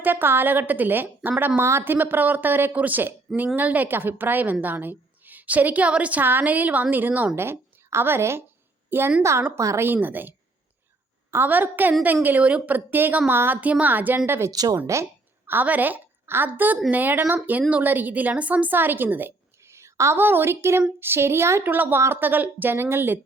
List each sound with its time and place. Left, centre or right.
0.0 s a woman's voice: right
9.6 s speech: right
9.8 s a woman's voice: right
14.5 s speech: right
15.4 s a woman's voice: right
19.6 s a woman's voice: right